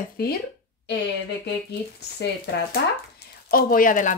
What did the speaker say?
Decir de qué kit se trata. Os voy a adelantar.